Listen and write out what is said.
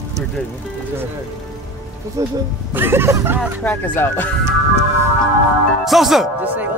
Great day, man. Yes, sir. What's that? Crack is out. Sosa! Just say.